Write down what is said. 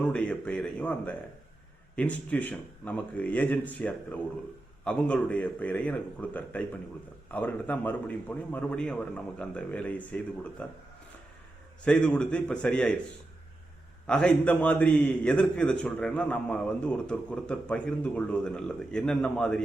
அவருடைய பெயரையும் அந்த இன்ஸ்டிடியூஷன் நமக்கு ஏஜென்சியாக இருக்கிற ஒரு அவங்களுடைய பெயரையும் எனக்கு கொடுத்தார், டைப் பண்ணி கொடுத்தார். அவர்கிட்ட தான் மறுபடியும் போனேன். மறுபடியும் அவர் நமக்கு அந்த வேலையை செய்து கொடுத்தார். செய்து கொடுத்து இப்போ சரியாயிருச்சு. ஆக இந்த மாதிரி எதற்கு இதை சொல்கிறேன்னா, நம்ம வந்து ஒருத்தருக்கு ஒருத்தர் பகிர்ந்து கொள்வது நல்லது. என்னென்ன மாதிரி.